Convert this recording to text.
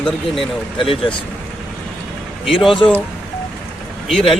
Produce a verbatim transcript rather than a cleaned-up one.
అందరికీ నేను తెలియజేస్తున్నాను. ఈరోజు ఈ రైల్వే.